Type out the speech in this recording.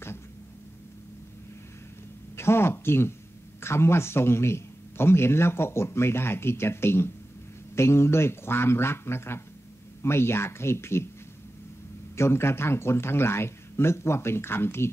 ครับ ชอบจริง คำว่าทรงนี่ผมเห็นแล้วก็อดไม่ได้ที่จะติง ติงด้วยความรักนะครับ ไม่อยากให้ผิด จนกระทั่งคนทั้งหลายนึกว่าเป็นคำที่